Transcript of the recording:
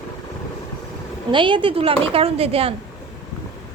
नाही येते तुला, मी काढून देते, आण.